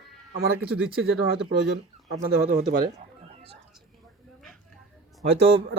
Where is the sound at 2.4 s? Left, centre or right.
Right.